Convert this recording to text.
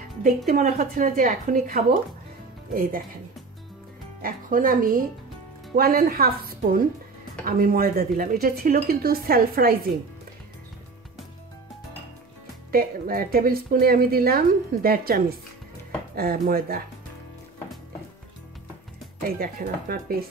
দেখতে মনে হচ্ছে না যে এখনই খাবো। এই দেখেন, এখন আমি 1.5 স্পুন আমি ময়দা দিলাম। এটা ছিল কিন্তু self rising. Table স্পুনে আমি দিলাম 1.5 চামচ ময়দা। এই দেখেন আপনার।